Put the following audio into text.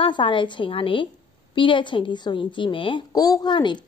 စားတဲ့ချိန်ကနေပြီးတဲ့ချိန်ထိဆိုရင်ကြည့်မယ်။ 9ကနေ